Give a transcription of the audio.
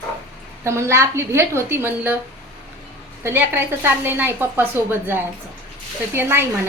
तर म्हणलं आपली भेट होती म्हणलं, तर लेकरायचं चाललंय नाही पप्पासोबत जायचं, तर ते नाही म्हणा.